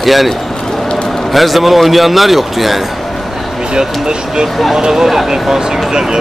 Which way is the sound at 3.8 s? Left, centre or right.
Right.